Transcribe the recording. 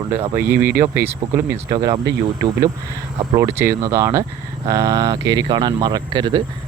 അപ്പോൾ ഈ വീഡിയോ ഫേസ്ബുക്കിലും ഇൻസ്റ്റാഗ്രാമിലും യൂട്യൂബിലും അപ്ലോഡ് ചെയ്യുന്നതാണ്. കയറി കാണാൻ മറക്കരുത്.